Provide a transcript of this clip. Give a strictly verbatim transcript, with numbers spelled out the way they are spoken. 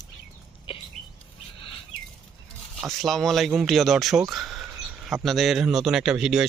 আসসালামু আলাইকুম প্রিয় দর্শক, আপনাদের নতুন একটা ভিডিও।